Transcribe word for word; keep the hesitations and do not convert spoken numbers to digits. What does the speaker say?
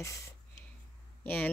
Yan.